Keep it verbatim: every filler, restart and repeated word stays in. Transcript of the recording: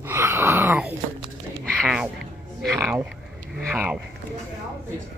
How? How? How? How?